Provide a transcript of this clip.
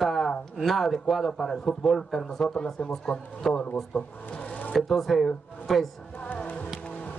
Está nada adecuado para el fútbol, pero nosotros lo hacemos con todo el gusto. Entonces, pues.